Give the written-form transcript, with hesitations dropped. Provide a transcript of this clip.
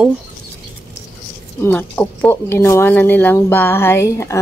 Naku po, ginawa na nilang bahay.